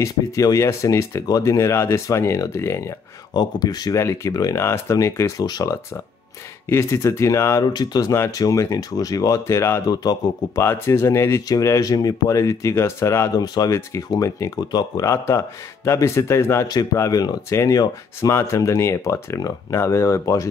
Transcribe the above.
Ispiti, a u jesen iste godine rade sva njena odeljenja, okupivši veliki broj nastavnika i slušalaca. Isticati naročito značaj umetničkog života i rada u toku okupacije za Nedićev režim i porediti ga sa radom sovjetskih umetnika u toku rata, da bi se taj značaj pravilno ocenio, smatram da nije potrebno, naveo je Božidar.